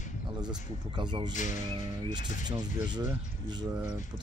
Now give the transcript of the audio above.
Ale zespół pokazał, że jeszcze wciąż wierzy i że potrafi.